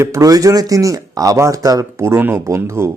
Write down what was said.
প্রয়োজনে তিনি আবার তার পুরনো বন্ধু।